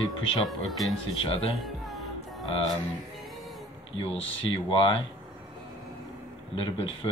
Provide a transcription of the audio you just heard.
Push up against each other. You'll see why a little bit further.